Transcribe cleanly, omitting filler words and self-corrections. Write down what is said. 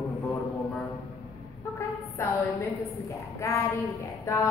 In Baltimore, Maryland. Okay, so in Memphis we got Gotti, we got Dog.